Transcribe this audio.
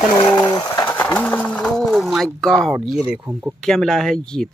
चलो, ओ my God, ये देखो हमको क्या मिला है। ये।